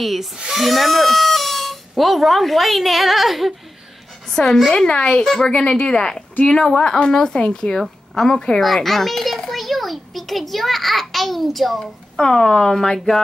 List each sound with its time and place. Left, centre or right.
0.0 s a child's voice: centre
4.3 s a woman's voice: centre
5.2 s speech: centre
5.5 s a woman's voice: left
7.8 s a sound: centre
8.3 s a woman's voice: centre
8.5 s a child's voice: centre
11.8 s speech: centre